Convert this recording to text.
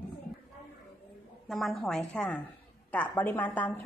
น้ำมันหอยค่ะ กะปริมาณตาม